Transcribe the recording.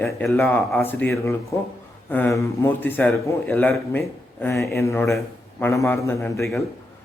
எல்லா ஆசிரியர்களுக்கும், மூர்த்தி சாருக்கும் எல்லாருக்குமே என்னோட மனமார்ந்த நன்றிகள்.